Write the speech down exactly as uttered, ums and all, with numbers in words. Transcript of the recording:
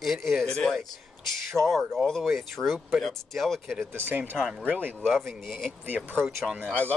It is, like It is. Charred all the way through, but Yep. it's delicate at the same time. Really loving the, the approach on this. I love.